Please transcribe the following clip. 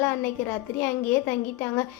அன்னைக்கு ராத்திரி அங்கேயே தங்கிட்டாங்க.